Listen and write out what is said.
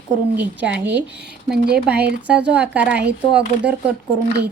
करून घ्यायची आहे. म्हणजे बाहेरचा जो आकार आहे तो अगोदर कट करून घ्यायचा.